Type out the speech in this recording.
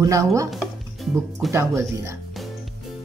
भुना हुआ कुटा हुआ ज़ीरा।